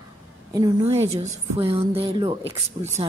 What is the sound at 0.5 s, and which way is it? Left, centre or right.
A woman's voice, centre.